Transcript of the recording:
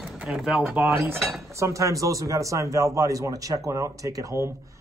And valve bodies. Sometimes those who got assigned valve bodies want to check one out and take it home.